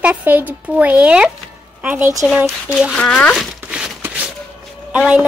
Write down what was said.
Tá cheio de poeira, a gente não espirrar. Ela ainda